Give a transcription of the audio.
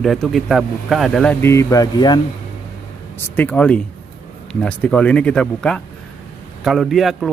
Udah itu kita buka adalah di bagian stick oli. Nah, stick oli ini kita buka. Kalau dia keluar